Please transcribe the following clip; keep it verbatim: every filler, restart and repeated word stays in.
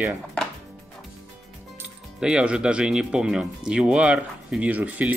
Да я уже даже и не помню. ЮАР, вижу,